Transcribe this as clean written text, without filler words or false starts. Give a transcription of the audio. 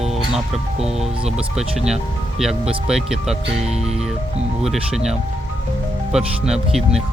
Напрямку забезпечення як безпеки, так і вирішення перш необхідних.